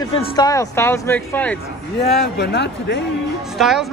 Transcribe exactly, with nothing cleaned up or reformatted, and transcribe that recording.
Different style. Styles make fights. Yeah, but not today. Styles.